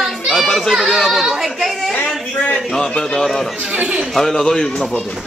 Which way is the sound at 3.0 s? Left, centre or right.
Centre.